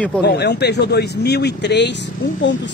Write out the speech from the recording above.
Bom, é um Peugeot 2003, 1.6.